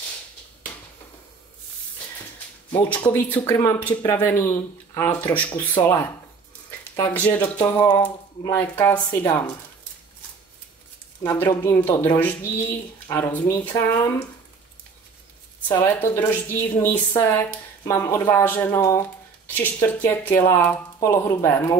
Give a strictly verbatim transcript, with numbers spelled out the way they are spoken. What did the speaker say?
Moučkový cukr mám připravený a trošku sole. Takže do toho mléka si dám, nadrobím to droždí a rozmíchám. Celé to droždí v míse mám odváženo tři čtvrtě kila polohrubé mouky.